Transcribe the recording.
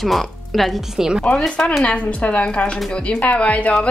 Ćemo raditi s njima. Ovde stvarno ne znam šta da vam kažem, ljudi. Evo, ajde, ovo.